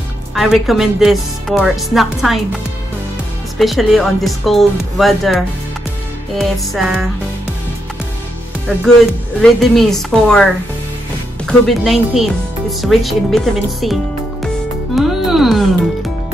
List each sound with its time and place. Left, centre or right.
0.3 s speech: centre
3.5 s speech: centre
9.4 s speech: centre
15.0 s music: centre